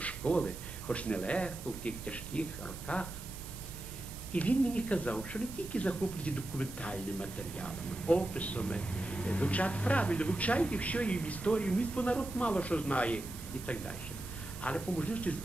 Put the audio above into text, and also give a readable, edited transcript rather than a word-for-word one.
Школи, хоч нелегко в тих тяжких роках. І він мені казав, що не тільки захоплюється документальними матеріалами, описами, вивчати правильно, вивчайте все і в історію, міт, бо народ мало що знає і так далі. Але по можливості.